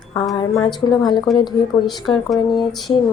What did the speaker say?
আর মাছগুলো ভালো করে ধুয়ে পরিষ্কার করে নিয়েছি।